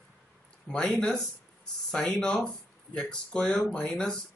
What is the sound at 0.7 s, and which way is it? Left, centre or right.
Speech, centre.